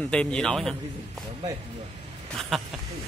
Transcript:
Tim gì nổi hả? Nó mệt người.